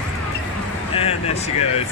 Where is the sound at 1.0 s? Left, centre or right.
Centre.